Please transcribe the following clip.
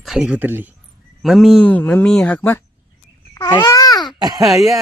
खाली उतरली. Mummy mummy हाक मार. या.